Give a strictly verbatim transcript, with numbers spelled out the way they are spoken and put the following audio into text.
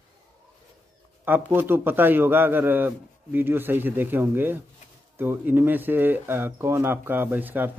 आपको तो पता ही होगा अगर वीडियो सही से देखे होंगे तो इनमें से कौन आपका बहिष्कार।